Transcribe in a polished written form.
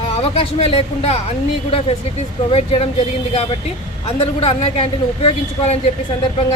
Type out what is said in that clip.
అవకాశమే లేకుండా అన్నీ కూడా ఫెసిలిటీస్ ప్రొవైడ్ చేయడం జరిగింది. కాబట్టి అందరూ కూడా అన్నా క్యాంటీన్ ఉపయోగించుకోవాలని చెప్పి సందర్భంగా.